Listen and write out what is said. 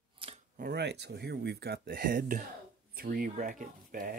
Alright, so here we've got the HED 3 bracket bag.